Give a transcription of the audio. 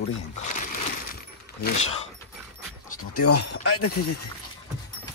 れへんか。よいしょ。ちょっと待ってよ。あ、いてててて。